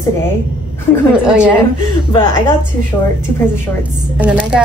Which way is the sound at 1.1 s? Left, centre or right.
Centre.